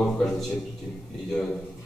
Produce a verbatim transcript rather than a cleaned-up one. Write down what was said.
В каждой четверти идет.